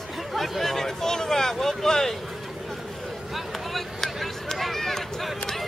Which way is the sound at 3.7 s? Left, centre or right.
Centre.